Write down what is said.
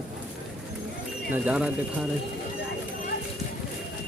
नज़ारा दिखा रहे हैं।